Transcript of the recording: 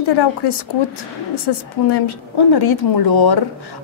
Au crescut, să spunem, în ritmul lor.